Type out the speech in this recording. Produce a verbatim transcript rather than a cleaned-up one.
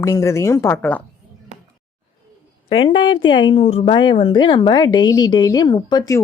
அப்படிங்கிறதையும் பார்க்கலாம். ரெண்டாயிரத்தி ஐநூறு ரூபாயை வந்து நம்ம டெய்லி டெய்லி முப்பத்தி.